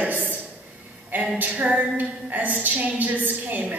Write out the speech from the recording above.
And turned as changes came.